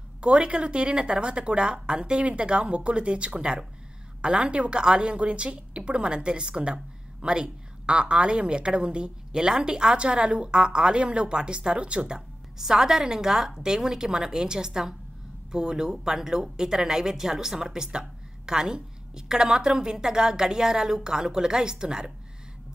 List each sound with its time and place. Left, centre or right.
0.2 s a woman's voice: right
12.5 s speech: centre